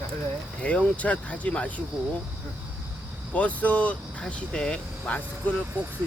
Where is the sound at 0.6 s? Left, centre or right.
Left.